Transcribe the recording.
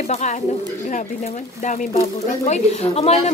Baka ano, grabe naman. Daming bubble wrap. Oy, ang mahal.